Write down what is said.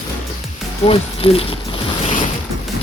Постіль.